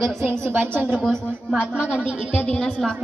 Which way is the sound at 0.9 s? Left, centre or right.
Centre.